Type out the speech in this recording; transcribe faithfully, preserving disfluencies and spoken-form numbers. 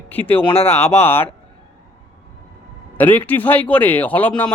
প্রেক্ষিতে ওনারা আবার রেকটিফাই করে হলফনামা।